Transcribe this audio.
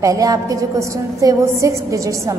पहले आपके जो क्वेश्चन थे वो 6 डिजिट्स।